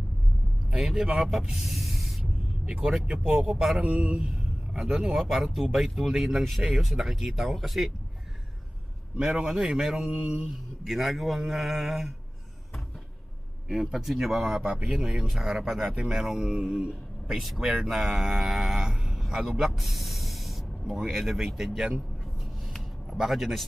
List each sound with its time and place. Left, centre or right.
0.7 s speech: centre
2.6 s speech: right
3.3 s speech: centre
3.8 s speech: right; by 7.9 s centre
9.1 s speech: centre
10.0 s mantra: centre
10.8 s speech: centre
13.8 s speech: centre
16.0 s speech: centre
17.3 s speech: centre
18.9 s snake: centre
20.9 s speech: centre
23.0 s speech: centre